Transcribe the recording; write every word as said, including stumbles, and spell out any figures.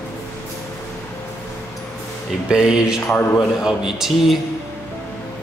A beige hardwood L V T.